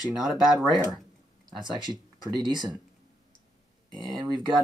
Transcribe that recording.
Actually, not a bad rare. That's actually pretty decent. And we've got